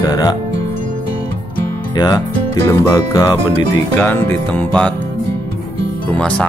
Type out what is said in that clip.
Negara ya, di lembaga pendidikan, di tempat rumah sakit.